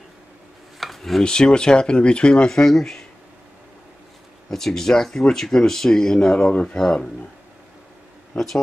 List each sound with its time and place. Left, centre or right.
0.7 s a sound: centre
1.2 s speech: centre
4.5 s speech: centre